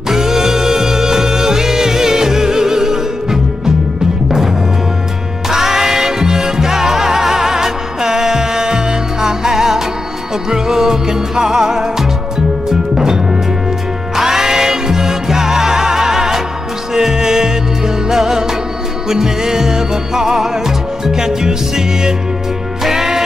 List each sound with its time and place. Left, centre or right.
0.1 s music: centre
5.5 s music: centre